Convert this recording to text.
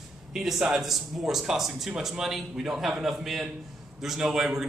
He decides this war is costing too much money. We don't have enough men. There's no way we're going